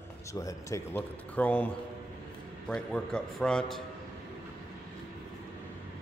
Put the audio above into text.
Let's go ahead and take a look at the chrome. Bright work up front.